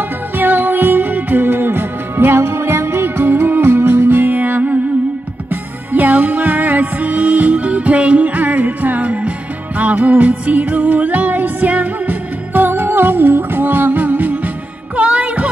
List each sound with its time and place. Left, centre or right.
0.4 s music: right
15.0 s hum: right